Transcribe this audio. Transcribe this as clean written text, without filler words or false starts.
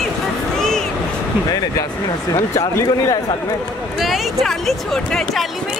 नहीं नहीं, जैस्मिन हसीन। हम चार्ली को नहीं लाए साथ में? नहीं, चार्ली छोटा है, चार्ली मेरी।